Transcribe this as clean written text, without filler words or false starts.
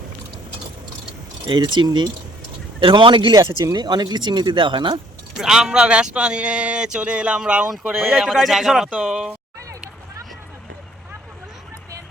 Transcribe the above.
এই যে চিমনি, এরকম অনেকগুলি আছে চিমনি, অনেকগুলি চিমনিতে দেওয়া হয় না। আমরা ভেসপা নিয়ে চলে এলাম রাউন্ড করে আমাদের জায়গা মতো।